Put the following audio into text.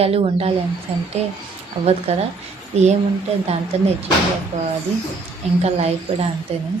ఉండాలి అంటే అవ్వదు కదా. ఏముంటే దాంతోనే అడ్జస్ట్ అయిపోవాలి. ఇంకా లైఫ్ కూడా అంతేనే.